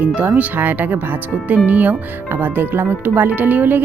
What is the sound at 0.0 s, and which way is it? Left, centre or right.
Speech, centre.